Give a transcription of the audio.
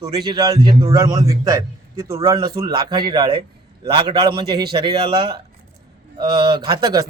तुरीची डाळ जे तूर डाळ म्हणून विकतायत ती तूर डाळ नसून लाखाची डाळ आहे. लाख डाळ म्हणजे ही शरीराला घातक असते.